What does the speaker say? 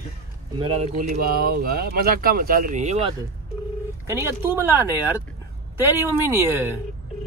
मेरा तो गोली होगा, मजाक का में चल रही है ये बात। कनिका तू मलान है यार, तेरी मम्मी नहीं है।